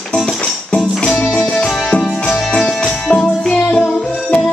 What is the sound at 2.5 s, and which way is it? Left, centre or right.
Music, centre.